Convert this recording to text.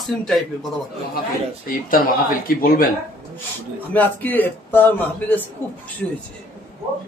মুসলিম টাইপের কথাবার্তা। মাহফিল, এই ইফতার মাহফিল কি বলবেন? আমি আজকে ইফতার মাহফিলে খুব খুশি হয়েছি।